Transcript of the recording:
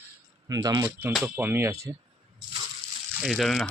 দাম অত্যন্ত কমই আছে। এই ধরনের।